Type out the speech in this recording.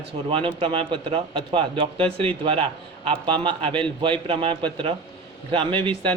છોડવાનું પ્રમાણપત્ર અથવા ડૉક્ટરશ્રી દ્વારા આપવામાં આવેલ વય પ્રમાણપત્ર. ગ્રામ્ય વિસ્તાર.